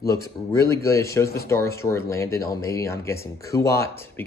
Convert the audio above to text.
Looks really good. It shows the Star Destroyer landed on maybe, I'm guessing, Kuat.